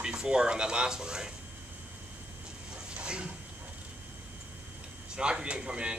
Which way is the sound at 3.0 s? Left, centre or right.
Right.